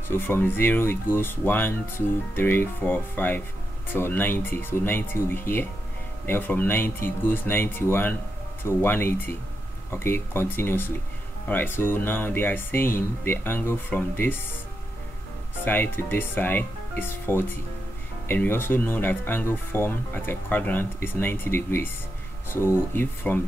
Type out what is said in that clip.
So from 0 it goes 1, 2, 3, 4, 5 till 90. So 90 will be here. Then from 90 it goes 91 to 180. Okay, continuously. All right, so now they are saying the angle from this side to this side is 40, and we also know that angle formed at a quadrant is 90 degrees. So if from